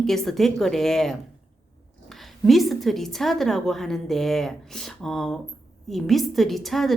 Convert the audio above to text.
께서 댓글에 미스터 리차드라고 하는데 이 미스터 리차드.